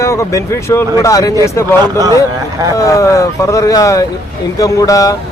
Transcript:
ఒక బెనిఫిట్ షోలు కూడా అరేంజ్ చేస్తే బాగుంటుంది. ఫర్దర్గా ఇన్కమ్ కూడా.